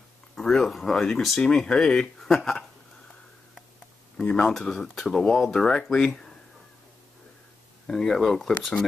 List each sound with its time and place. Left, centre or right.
0.4 s speech: centre
4.2 s speech: centre
7.8 s speech: centre